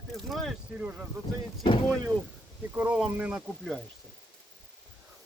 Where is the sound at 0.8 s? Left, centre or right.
Centre.